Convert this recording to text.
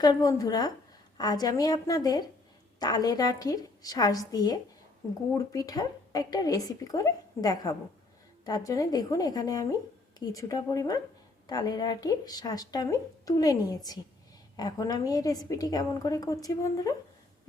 নমস্কার বন্ধুরা, আজ আমি আপনাদের তালের আটির শাঁস দিয়ে গুড় পিঠার একটা রেসিপি করে দেখাবো। তার জন্য দেখুন, এখানে আমি কিছুটা পরিমাণ তালের আটির শাঁসটা আমি তুলে নিয়েছি। এখন আমি এই রেসিপিটি কেমন করে করছি বন্ধুরা।